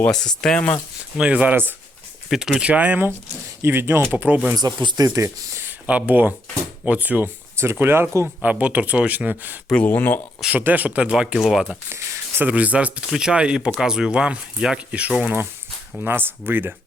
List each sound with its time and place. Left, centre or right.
0.1 s speech: centre
1.1 s speech: centre
2.3 s speech: centre
3.6 s speech: right
4.5 s speech: right
5.6 s speech: centre
8.4 s speech: centre
9.8 s speech: left
10.5 s speech: right; by 11.7 s centre
11.7 s a sound: right
12.4 s speech: centre
16.0 s speech: right